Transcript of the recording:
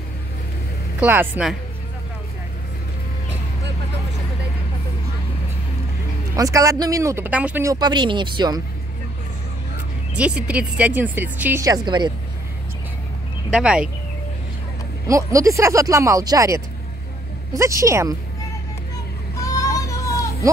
Классно. Он сказал одну минуту, потому что у него по времени все. 10:30, 11:30. Через час, говорит. Давай. Ну ты сразу отломал, Джаред. Ну зачем? Ну,